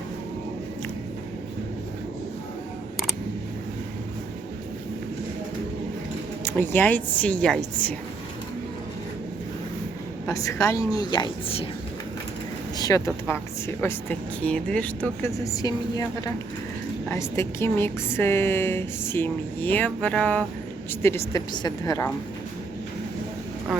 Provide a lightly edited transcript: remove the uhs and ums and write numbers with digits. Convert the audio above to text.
Яйці, яйці. Пасхальні яйці. Що тут в акції? Ось такі дві штуки за 7 євро. А ось такі мікси 7 євро, 450 грам.